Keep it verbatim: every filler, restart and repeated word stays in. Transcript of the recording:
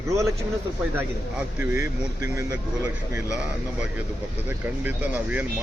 ಗೃಹಲಕ್ಷ್ಮಿನೂ ಸ್ವಲ್ಪ ಇದಾಗಿದೆ. ಆಗ್ತೀವಿ. ಮೂರು ತಿಂಗಳಿಂದ ಗೃಹಲಕ್ಷ್ಮಿ ಇಲ್ಲ, ಅನ್ನಭಾಗ್ಯದ್ದು ಬರ್ತದೆ. ಖಂಡಿತ ನಾವೇನು.